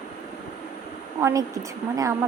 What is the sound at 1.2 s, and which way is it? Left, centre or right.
Speech, centre.